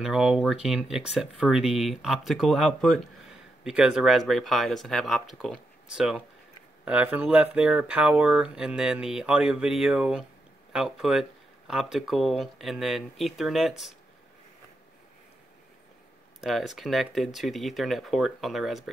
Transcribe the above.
They're all working except for the optical output because the Raspberry Pi doesn't have optical. So from the left there, power, and then the audio video output, optical, and then Ethernet is connected to the Ethernet port on the Raspberry.